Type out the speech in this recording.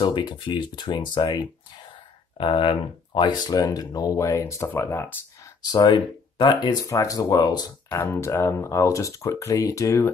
Still be confused between, say, Iceland and Norway and stuff like that. So that is Flags of the World, and I'll just quickly do